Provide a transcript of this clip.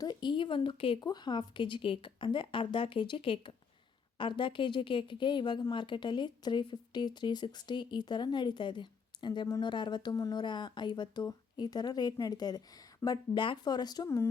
ಈ ಒಂದು cake half KG cake, ಅಂದರೆ ಅರ್ಧ KG cake. ಅರ್ಧ ಕೆಜಿ ಕೇಕ್ಗೆ ಇವಾಗ ಮಾರ್ಕೆಟಲ್ಲಿ 350, 360 ಈ ಥರ ನಡೀತಾ ಇದೆ. ಅಂದರೆ 360, 350 ಈ ಥರ ರೇಟ್ ನಡೀತಾ ಇದೆ. But black forest.